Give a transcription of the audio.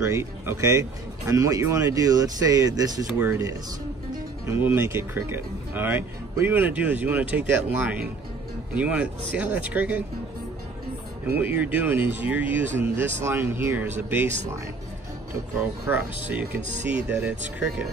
Straight, okay? And what you want to do, let's say this is where it is, and we'll make it crooked, all right? What you want to do is you want to take that line, and you want to see how that's crooked? And what you're doing is you're using this line here as a baseline to go across, so you can see that it's crooked.